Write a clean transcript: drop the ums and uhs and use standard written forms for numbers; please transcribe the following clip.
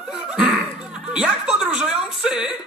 Jak podróżują psy?